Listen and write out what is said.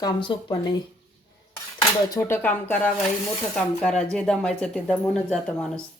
काम सोपं नाही. थोडं छोटं काम करा बाई, मोठं काम करा, जे दमायचं ते दमूनच जातं माणूस.